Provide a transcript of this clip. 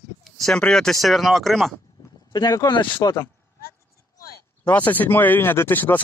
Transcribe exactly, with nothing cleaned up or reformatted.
Всем привет из Северного Крыма. Сегодня какое у нас число там? двадцать седьмое июня две тысячи двадцатого.